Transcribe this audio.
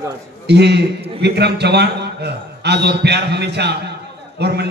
ये विक्रम चव्हाण, आज ओर प्यार हमेशा ओर।